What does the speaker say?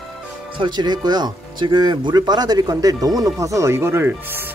설치를 했고요. 지금 물을 빨아들일 건데 너무 높아서 이거를